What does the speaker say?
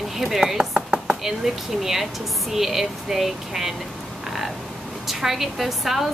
Inhibitors in leukemia to see if they can target those cells.